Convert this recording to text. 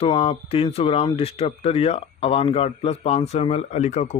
तो आप 300 ग्राम डिस्ट्रप्टर या अवानगार्ड प्लस 500 ml अलिका को।